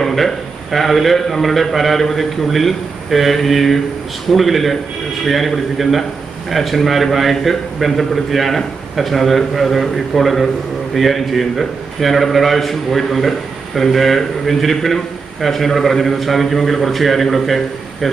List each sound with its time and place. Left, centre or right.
0.0 s a man's voice: centre